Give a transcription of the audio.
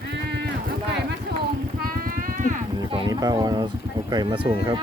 อ้าวเอาไก่มาส่งค่ะ นี่ฝั่งนี้ป้าออนเอาไก่มาส่งครับ